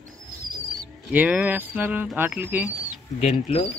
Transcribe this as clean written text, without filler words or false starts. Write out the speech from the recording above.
ఏమేమి వేస్తున్నారు వాటికి? గెంట్లు.